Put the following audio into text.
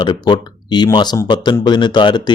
Report. ഈ മാസം 19-ന് താരത്തെ.